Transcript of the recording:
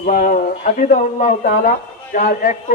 হাফিজাহুল্লাহ তাআলা, যার এক।